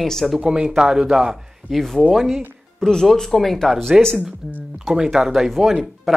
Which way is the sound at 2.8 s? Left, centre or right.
Centre.